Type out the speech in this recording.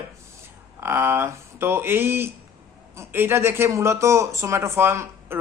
তো এইটা দেখে মূলত সোম্যাটোফর্ম।